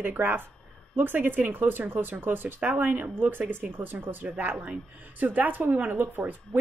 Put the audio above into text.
The graph looks like it's getting closer and closer and closer to that line. It looks like it's getting closer and closer to that line. So that's what we want to look for, is